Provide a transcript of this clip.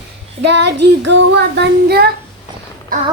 Daddy Goa Banda.